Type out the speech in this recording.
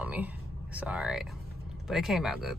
On me. It's all right. But it came out good.